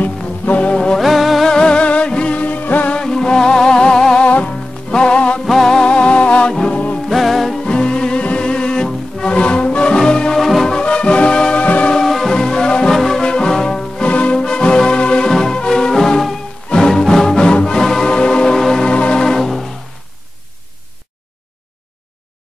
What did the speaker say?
人栄権はたたゆべし。